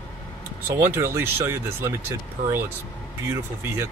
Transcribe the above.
So I want to at least show you this limited Pearl. It's a beautiful vehicle.